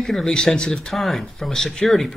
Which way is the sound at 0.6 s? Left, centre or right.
Centre.